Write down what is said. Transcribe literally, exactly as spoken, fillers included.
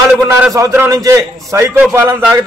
నాలుగున్నర సంవత్సరం నుంచి సైకో పాలన సాగుతా.